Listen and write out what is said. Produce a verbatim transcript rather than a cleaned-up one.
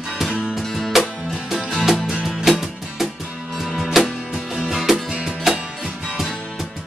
(no speech)